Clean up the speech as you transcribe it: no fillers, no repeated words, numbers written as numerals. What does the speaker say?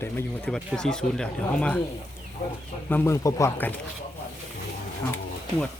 ได้มาอยู่ที่วัดปู่40แล้วเดี๋ยวเรามา เมืองพร้อมๆกัน เอางวด